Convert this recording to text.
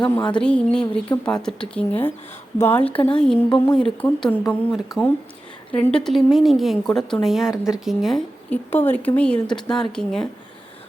மாதிரி இன்னைய வரைக்கும் பார்த்துட்ருக்கீங்க. வாழ்க்கைனா இன்பமும் இருக்கும், துன்பமும் இருக்கும். ரெண்டுத்துலேயுமே நீங்கள் என் கூட துணையாக இருந்திருக்கீங்க. இப்போ வரைக்குமே இருந்துட்டு தான் இருக்கீங்க.